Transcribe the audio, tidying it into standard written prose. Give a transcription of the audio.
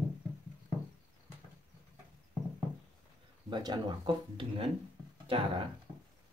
Bacaan wakaf dengan cara.